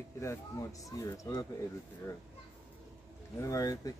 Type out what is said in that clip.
Take it that much serious. Hold up your head, little girl. You never really take